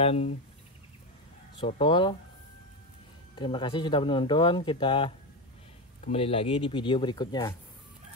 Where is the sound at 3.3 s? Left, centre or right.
Centre.